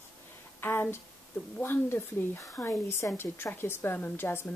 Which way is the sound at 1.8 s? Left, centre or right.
Left.